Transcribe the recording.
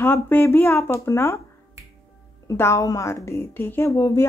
पे भी आप अपना दाव मार दिए, ठीक है, वो भी।